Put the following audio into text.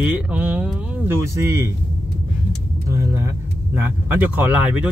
อ๋อดูสิ ตายแล้วนะอันเดี๋ยวขอไลน์ไว้ด้วย